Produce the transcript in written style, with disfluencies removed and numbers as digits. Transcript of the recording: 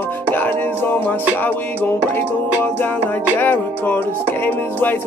God is on my side, we gon' break the walls down like Jericho. This game is way too